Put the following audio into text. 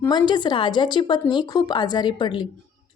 म्हणजेच राजाची पत्नी खूप आजारी पडली.